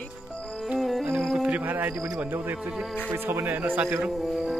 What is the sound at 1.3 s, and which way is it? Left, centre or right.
Speech, right.